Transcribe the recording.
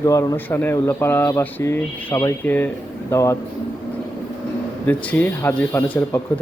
দোয়ার অনুষ্ঠানে উল্লাপাড়াবাসী সবাইকে দাওয়াত দিচ্ছি হাজি ফার্নিচারের পক্ষ।